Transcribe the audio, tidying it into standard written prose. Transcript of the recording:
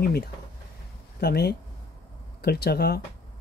입니다. 그 다음에 글자가